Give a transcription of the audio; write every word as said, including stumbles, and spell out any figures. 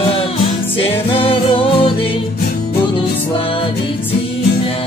Все народы будут славить имя.